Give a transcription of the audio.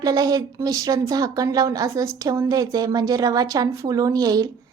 आपल्याला हे मिश्रण झाकण लावून असंच ठेवून द्यायचं आहे, म्हणजे रवा छान फुलून येईल.